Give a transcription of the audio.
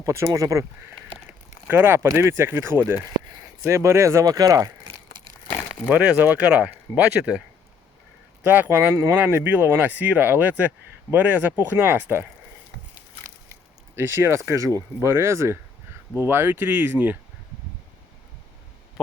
Що можна про. Кора, подивіться, як відходить. Це березова кора. Березова кора. Бачите? Так, вона не біла, вона сіра, але це береза пухнаста. І ще раз кажу, берези бувають різні.